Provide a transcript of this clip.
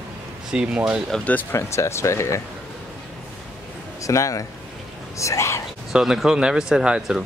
See more of this princess right here. Sonali. Sonali. So Nicole never said hi to the